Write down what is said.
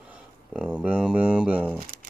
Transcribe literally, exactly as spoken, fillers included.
Boom, boom, boom, boom.